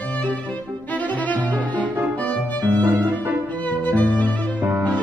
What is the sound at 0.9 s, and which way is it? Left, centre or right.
Music, left.